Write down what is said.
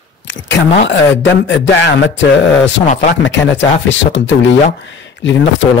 كما دعمت سوناطراك مكانتها في السوق الدولية للنفط.